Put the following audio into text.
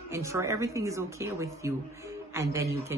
Ensure everything is okay with you, and then you can